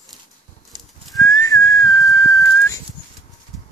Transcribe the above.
(no speech)